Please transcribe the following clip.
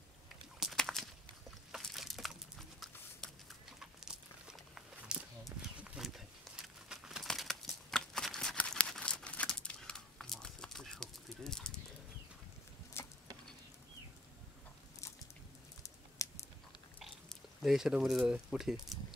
দেখি সেটা মরে যাবে উঠি।